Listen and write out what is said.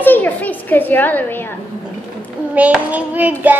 See your face because you're all the way up. Made me forget.